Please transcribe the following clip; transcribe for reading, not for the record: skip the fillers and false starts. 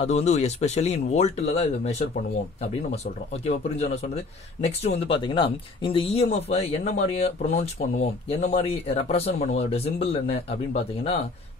அது வந்து especially in வோல்ட்டில் தான் இதை மெஷர் பண்ணுவோம் அப்படின்னு நம்ம சொல்றோம். ஓகேவா? புரிஞ்சா நான் சொன்னது? நெக்ஸ்ட் வந்து பாத்தீங்கன்னா இந்த இஎம்எஃப் என்ன மாதிரி ப்ரொனவுன்ஸ் பண்ணுவோம், என்ன மாதிரி ரெப்ரசன்ட் பண்ணுவோம், அதோட சிம்பிள் என்ன அப்படின்னு பாத்தீங்கன்னா